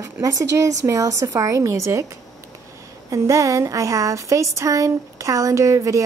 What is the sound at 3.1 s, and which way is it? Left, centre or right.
A woman's voice, right.